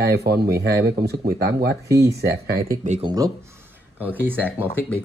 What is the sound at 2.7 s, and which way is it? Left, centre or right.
Speech, right.